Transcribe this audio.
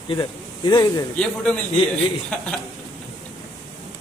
इधर इधर इधर। ये फोटो मिलती है।